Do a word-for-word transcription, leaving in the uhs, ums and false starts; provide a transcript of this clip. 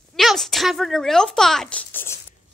Now it's time for the real fight.